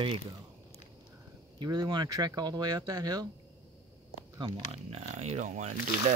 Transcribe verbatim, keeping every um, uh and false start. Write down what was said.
There you go. You really want to trek all the way up that hill? Come on now, you don't want to do that.